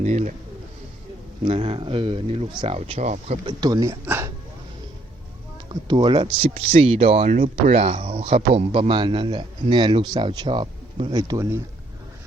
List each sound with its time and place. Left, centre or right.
0.0 s speech: right
1.5 s speech: right
3.4 s speech: centre
5.9 s speech: centre